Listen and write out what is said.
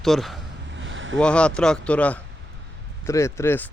Вага трактора 3300.